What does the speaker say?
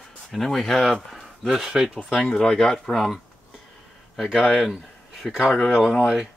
And then we have this fateful thing that I got from a guy in Chicago, Illinois.